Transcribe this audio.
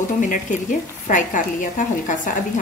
2 minute के लिए fry कर लिया था हल्का सा। अभी।